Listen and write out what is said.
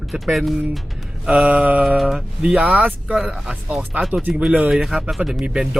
จะเป็น ดิอาสก็ออกสตาร์ตตัวจริงไปเลยนะครับ แล้วก็จะมีเบนโด